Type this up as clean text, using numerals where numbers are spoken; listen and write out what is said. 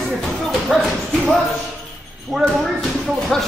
If you feel the pressure's too much, for whatever reason, you feel the pressure.